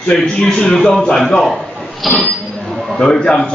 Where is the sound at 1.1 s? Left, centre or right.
Centre.